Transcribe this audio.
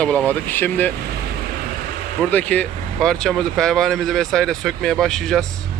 Bulamadık. Şimdi buradaki parçamızı, pervanemizi vesaire sökmeye başlayacağız.